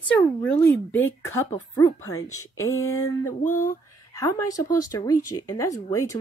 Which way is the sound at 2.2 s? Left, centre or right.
Left.